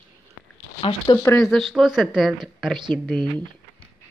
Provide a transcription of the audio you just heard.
А что произошло с этой орхидеей?